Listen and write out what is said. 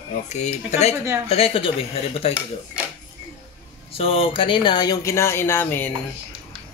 Okay. Tagay ko jo be. Hari tagay ko jo. So, kanina yung kinain namin.